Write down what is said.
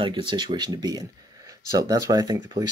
Not a good situation to be in. So that's why I think the police